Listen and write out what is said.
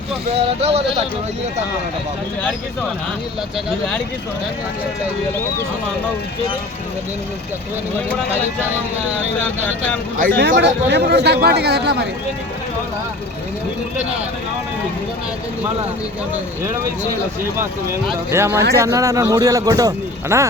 మేము కూడా తక్కువ కదా, ఎట్లా మరి? ఏ మంచి అన్నాడు అన్న, 3000 కొట్టు అన్నా.